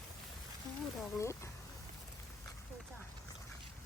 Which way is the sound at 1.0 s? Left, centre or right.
Centre.